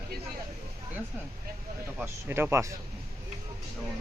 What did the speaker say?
ঠিক আছে, এটা 500। এটাও 500।